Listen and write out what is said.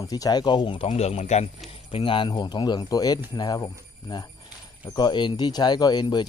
ที่ใช้ก็ห่วงทองเหลืองเหมือนกัน เป็นงานห่วงทองเหลืองตัว S นะครับผมนะ แล้วก็เอ็นที่ใช้ก็เอ็นเบอร์